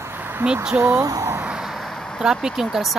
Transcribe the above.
Medyo traffic yung kalsada.